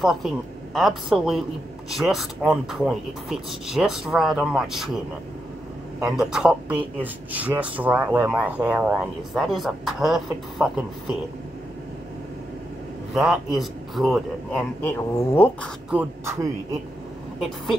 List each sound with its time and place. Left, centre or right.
0.0 s a man's voice: centre
5.9 s speech: centre
13.1 s speech: centre
15.9 s a sound: centre